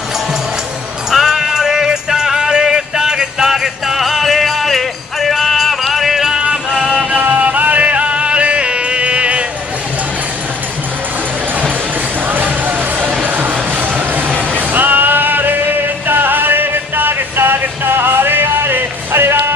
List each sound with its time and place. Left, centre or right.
1.1 s music: centre
6.3 s music: right
6.7 s music: centre
7.2 s music: right
12.4 s music: right
14.5 s music: right